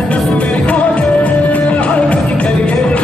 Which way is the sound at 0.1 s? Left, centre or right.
Left.